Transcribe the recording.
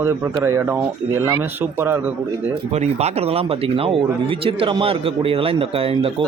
இருக்கிற இடம் இது எல்லாமே சூப்பராக இருக்கக்கூடியது. இப்போ நீங்கள் பார்க்குறதெல்லாம் பார்த்தீங்கன்னா ஒரு விசித்திரமாக இருக்கக்கூடியதெல்லாம் இந்த.